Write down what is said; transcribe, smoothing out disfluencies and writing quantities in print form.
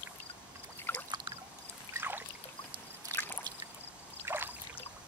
(no speech)